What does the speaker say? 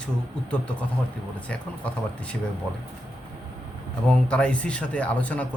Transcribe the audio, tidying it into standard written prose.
উত্তপ্ত কথাবার্তা বলেছে, এখন কথাবার্তা সেভাবে বলে এবং তারা ইসির সাথে আলোচনা।